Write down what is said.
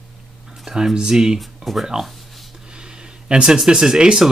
times Z over L. And since this is a solution,